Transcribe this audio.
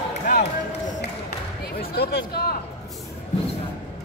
Now. Stoppen.